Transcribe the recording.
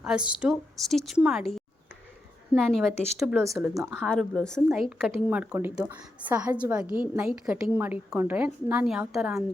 ಅಷ್ಟು ಸ್ಟಿಚ್ ಮಾಡಿ. ನಾನು ಇವತ್ತೆಷ್ಟು ಬ್ಲೌಸ್ ಹೊಲಿದ್ನೋ 6 blouse night cutting ಮಾಡ್ಕೊಂಡಿದ್ದು. ಸಹಜವಾಗಿ ನೈಟ್ ಕಟಿಂಗ್ ಮಾಡಿ ಇಟ್ಕೊಂಡ್ರೆ ನಾನು ಯಾವ ಥರ.